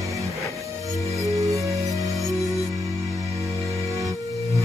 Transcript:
(no speech)